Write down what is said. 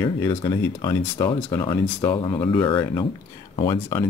Here, you're just gonna hit uninstall. It's gonna uninstall. I'm not gonna do it right now. And once it's